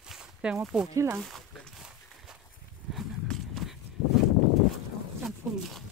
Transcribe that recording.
แสดงว่าปลูกทีหลัง จำปุ่น